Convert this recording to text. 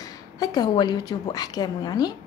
هكا هو اليوتيوب واحكامه يعني.